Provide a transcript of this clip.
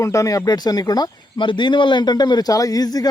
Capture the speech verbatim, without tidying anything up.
ఉంటాను ఈ అప్డేట్స్ అన్ని కూడా. మరి దీనివల్ల ఏంటంటే మీరు చాలా ఈజీగా.